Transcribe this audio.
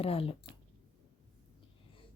నగరాలు.